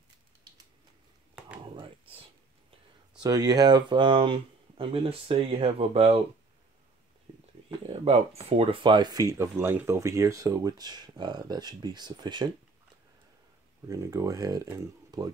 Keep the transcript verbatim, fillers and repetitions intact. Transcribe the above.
All right. So you have, um, I'm gonna say you have about, yeah, about four to five feet of length over here, so which, uh, that should be sufficient. We're gonna go ahead and plug.